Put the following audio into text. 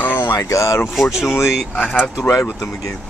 Oh my god, unfortunately, I have to ride with them again.